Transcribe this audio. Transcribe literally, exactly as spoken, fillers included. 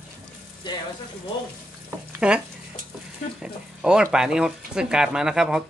แจ่ไว้สักชั่วโมง ฮะ โอ้ป่านี้เขาซื้อกาดมานะครับเขา